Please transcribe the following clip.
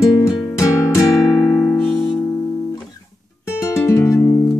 (no speech)